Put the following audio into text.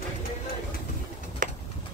(no speech)